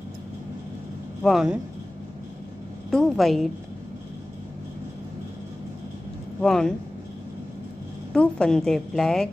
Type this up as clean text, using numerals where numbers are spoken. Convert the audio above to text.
1, 2 white, 1, 2 फंदे black.